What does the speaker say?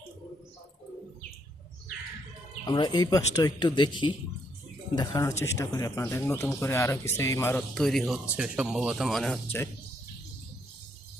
আমরা এই পাশটা একটু দেখি, দেখানোর চেষ্টা করি আপনাদের। নতুন করে আরও কিছু ইমারত তৈরি হচ্ছে সম্ভবত মনে হচ্ছে।